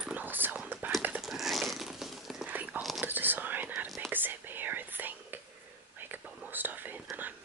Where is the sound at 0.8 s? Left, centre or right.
Right.